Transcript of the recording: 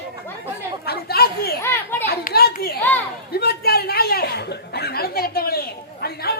அடி தாசி, அடி கிராசி, விபச்சாரி நாயே, அடி நடந்த கட்டவளே, அடி.